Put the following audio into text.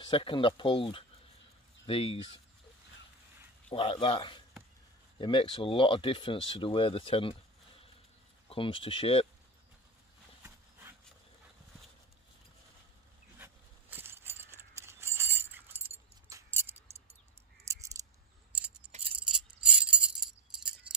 Second I pulled these like that, it makes a lot of difference to the way the tent comes to shape.